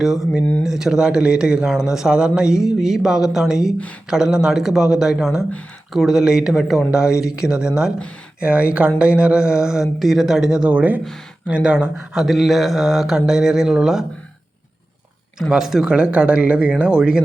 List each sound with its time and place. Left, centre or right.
0.0 s a man's voice: centre
8.4 s a man's voice: right
11.4 s speech: right
12.2 s speech: centre
15.4 s a man's voice: centre